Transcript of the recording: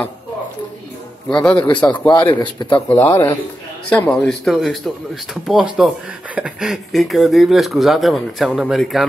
Guardate questo acquario che è spettacolare. Siamo in sto posto incredibile, scusate, ma c'è un americano.